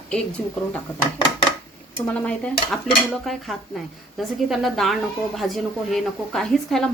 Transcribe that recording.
एक जीव करून टाकत आहे. तुम्हाला माहीत आहे, आपली मुलं काय खात नाही, जसं की त्यांना डाळ नको, भाजी नको, हे नको, काहीच खायला.